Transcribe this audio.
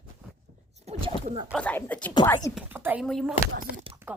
Спочатку нападаємо на тіпа і попадаємо йому одразу тапком.